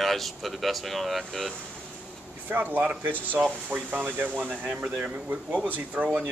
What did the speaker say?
I just put the best swing on it I could. You fouled a lot of pitches off before you finally got one to hammer there. I mean, what was he throwing?